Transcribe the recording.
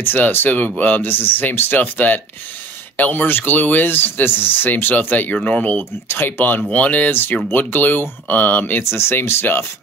This is the same stuff that Elmer's glue is. This is the same stuff that your normal Titebond 1 is, your wood glue. It's the same stuff.